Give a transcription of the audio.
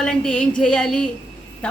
అంటే ఏం చేయాలి?